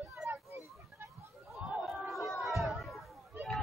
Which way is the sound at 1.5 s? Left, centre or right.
Centre.